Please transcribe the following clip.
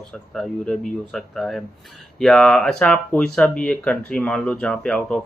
हो सकता है, यूरोप भी हो सकता है, या ऐसा आप कोई सा भी एक कंट्री मान लो जहाँ पे आउट ऑफ।